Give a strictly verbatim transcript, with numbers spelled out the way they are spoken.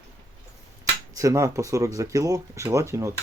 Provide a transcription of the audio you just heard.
Ціна по сорок за кіло, желательно.